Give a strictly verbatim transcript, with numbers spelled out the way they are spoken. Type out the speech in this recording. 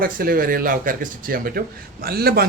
Excel വരെയുള്ള ആൾക്കാർക്ക് stitch ചെയ്യാൻ പറ്റും. നല്ല ഭംഗി.